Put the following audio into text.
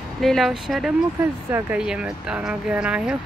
ሌላ ውሻ ደግሞ ከዛ ጋር እየመጣ ነው ገና ይኸው።